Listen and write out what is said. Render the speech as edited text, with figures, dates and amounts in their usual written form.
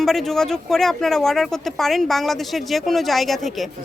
নাম্বারে যোগাযোগ করে আপনারা অর্ডার করতে পারেন বাংলাদেশের যে কোনো জায়গা থেকে।